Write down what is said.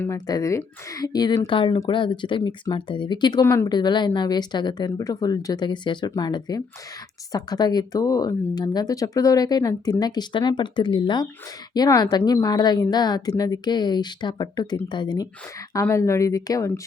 ಮಾಡ್ತಾಯಿದ್ದೀವಿ. ಇದನ್ನ ಕಾಳನ್ನು ಕೂಡ ಅದ್ರ ಜೊತೆಗೆ ಮಿಕ್ಸ್ ಮಾಡ್ತಾಯಿದ್ದೀವಿ. ಕಿತ್ಕೊಂಬಂದ್ಬಿಟ್ಟಿದ್ವಲ್ಲ, ಇನ್ನು ವೇಸ್ಟ್ ಆಗುತ್ತೆ ಅಂದ್ಬಿಟ್ಟು ಫುಲ್ ಜೊತೆಗೆ ಸೇರಿಸ್ಬಿಟ್ಟು ಮಾಡಿದ್ವಿ. ಸಖತ್ತಾಗಿತ್ತು. ನನಗಂತೂ ಚಪ್ರದ ಅವರೆಕಾಯಿ ನಾನು ತಿನ್ನೋಕೆ ಇಷ್ಟನೇ ಪಡ್ತಿರಲಿಲ್ಲ. ಏನೋ ನನ್ನ ತಂಗಿ ಮಾಡಿದಾಗಿಂದ ತಿನ್ನೋದಕ್ಕೆ ಇಷ್ಟಪಟ್ಟು ತಿಂತಾಯಿದ್ದೀನಿ. ಆಮೇಲೆ ನೋಡಿ, ಇದಕ್ಕೆ ಒಂಚೂರು.